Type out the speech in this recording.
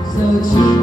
Giờ chỉ.